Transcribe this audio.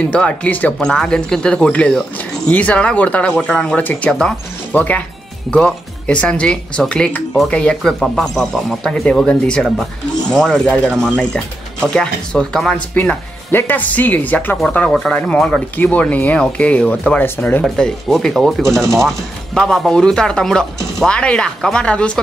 At least చెప్పు, నా గన్స్కింత కొట్టలేదు. ఈసారైనా కొడతాడా కొట్టడానికి కూడా చెక్ చేద్దాం. Okay go SMG, so click. Okay equip. అబ్బా అబ్బా అబ్బా మొత్తానికి అయితే ఏవో గన్ తీసాడబ్బా, మామూలు కాదు కదా మా అన్న అయితే. Okay so come on spin, let us see guys ఎట్లా కొడతాడా కొట్టాడా అని. మామూలుగా కీబోర్డ్ని ఓకే ఒత్తబడేస్తున్నాడు. పడుతుంది, ఓపిక ఓపిక ఉండాలి మావా. బాబా అబ్బా ఉరుగుతాడు తమ్ముడు వాడైడా, కమాన్ రా చూసుకో.